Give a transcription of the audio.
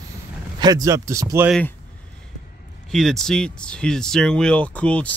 Heads-up display, heated seats, heated steering wheel, cooled